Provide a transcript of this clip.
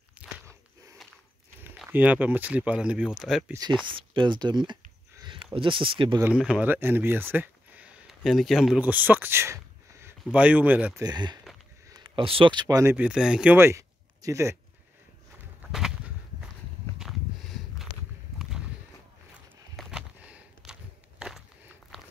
यहाँ पे मछली पालन भी होता है पीछे इस पेज डैम में, और जस्ट इसके बगल में हमारा NBS है, यानी कि हम बिल्कुल स्वच्छ वायु में रहते हैं और स्वच्छ पानी पीते हैं। क्यों भाई चीते?